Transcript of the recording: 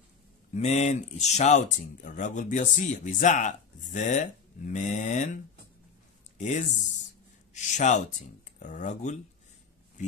Man is shouting، الرجل بيصيح، بيزعق. The man is shouting، الرجل.